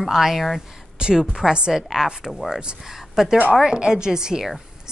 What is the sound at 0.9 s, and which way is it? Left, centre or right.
Speech, right.